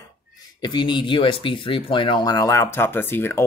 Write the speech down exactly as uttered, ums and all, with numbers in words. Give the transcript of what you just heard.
If you need U S B three point oh on a laptop that's even older.